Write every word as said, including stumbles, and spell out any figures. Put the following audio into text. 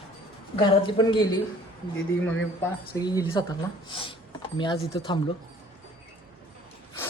घरातली पण गेली, दीदी, मम्मी, पप्पा सगळी गेली सातारला. मी आज इथं थांबलो.